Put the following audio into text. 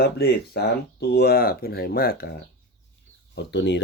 รับเลขสามตัวเพิ่นให้มากะเอาตัวนี้